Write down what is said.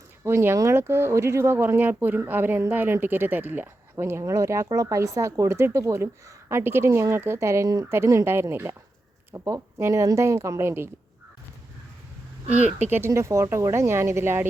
അപ്പോൾ ഞങ്ങൾക്ക് 1 രൂപ കുറഞ്ഞാൽ പോലും അവരെന്തായാലും ടിക്കറ്റ് തരില്ല. അപ്പോൾ ഞങ്ങൾ ഒരാൾക്കുള്ള പൈസ കൊടുത്തിട്ട് പോലും ആ ടിക്കറ്റ് ഞങ്ങൾക്ക് തരുന്നുണ്ടായിരുന്നില്ല. അപ്പോൾ ഞാനിതെന്തായാലും കംപ്ലൈൻറ്റ് ചെയ്യും. ഈ ടിക്കറ്റിന്റെ ഫോട്ടോ കൂടെ ഞാനിതിൽ ആഡ്.